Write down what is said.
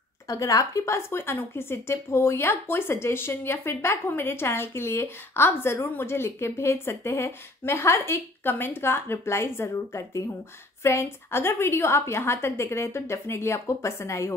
अगर आपके पास कोई अनोखी सी टिप हो या कोई सजेशन या फीडबैक हो मेरे चैनल के लिए, आप ज़रूर मुझे लिख के भेज सकते हैं। मैं हर एक कमेंट का रिप्लाई ज़रूर करती हूँ। फ्रेंड्स, अगर वीडियो आप यहाँ तक देख रहे हैं तो डेफिनेटली आपको पसंद आई हो।